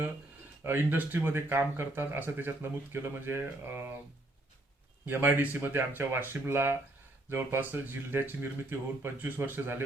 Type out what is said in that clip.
इंडस्ट्रीमध्ये काम करतात असं त्याच्यात नमूद केलं. म्हणजे MIDCमध्ये आमच्या वाशिमला जवळपास जिल्ह्याची निर्मिती होऊन 25 वर्ष झाले.